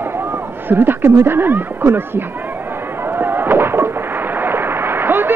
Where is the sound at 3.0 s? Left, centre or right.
Right.